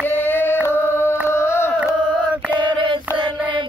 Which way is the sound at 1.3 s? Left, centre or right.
Left.